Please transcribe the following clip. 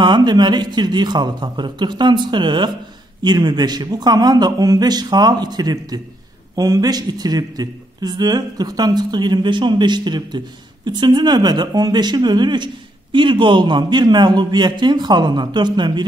Deməli, itirdiyi xalı tapırıq. 40-dan çıxırıq 25-i. Bu komanda 15 xal itiribdir. 15 itiribdir. Düzdür? 40-dan çıxdıq 25-i, 15 itiribdir. Üçüncü növbədə 15-i bölürük bir qolla bir məğlubiyyətin xalına. 4 ilə 1-i.